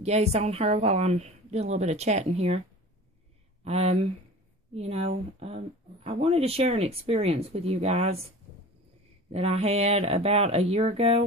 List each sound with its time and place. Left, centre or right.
0.0 s speech: right
3.6 s speech: right
9.3 s speech: right